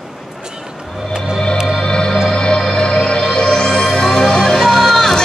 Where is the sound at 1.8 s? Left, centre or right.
Centre.